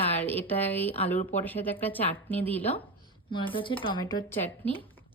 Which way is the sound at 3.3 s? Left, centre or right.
Centre.